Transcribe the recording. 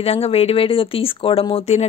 విధంగా వేడివేడిగా తీసుకోవడము, తినడం.